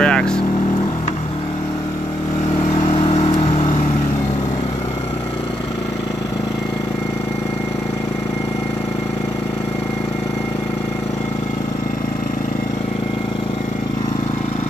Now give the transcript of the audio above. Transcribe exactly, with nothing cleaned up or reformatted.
Reacts.